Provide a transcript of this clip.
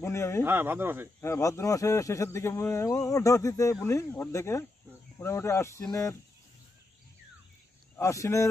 বুনি আমি। হ্যাঁ, ভাদ্র মাসে। হ্যাঁ, ভাদ্র মাসের শেষের দিকে অর্ধার্ধিতে বুনি, অর্ধেকে মোটামুটি আশ্বিনের।